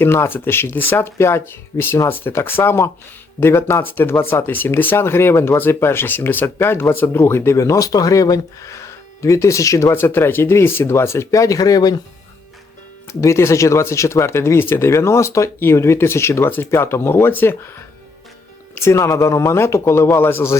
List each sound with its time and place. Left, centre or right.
0.0 s speech: left
9.9 s speech: left
11.3 s speech: left
13.1 s speech: left
18.7 s speech: left